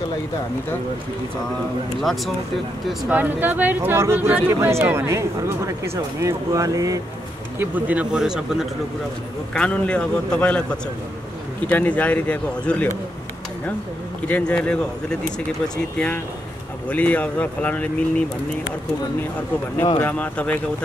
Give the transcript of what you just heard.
लागि त हामी त लाग्छौँ। त्यस कारणले अर्को कुरा के पनि छ भने, अर्को कुरा के छ भने बुवाले के बुझिदिन पर्यो सबभन्दा ठुलो कुरा भनेको कानुनले अब तपाईँलाई खोज्छ, किटानी जाहेरी दिएको हजुरले हो होइन, किटानी जाहेरी दिएको हजुरले दिइसकेपछि त्यहाँ भोलि अब फलानाले मिल्ने भन्ने अर्को भन्ने अर्को भन्ने कुरामा तपाईँको उता।